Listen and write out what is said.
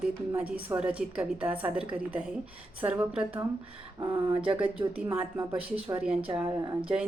मी माझी स्वरचित कविता सादर करीत आहे. सर्वप्रथम जगज्ज्योती महात्मा बसवेश्वर यांच्या जयंती.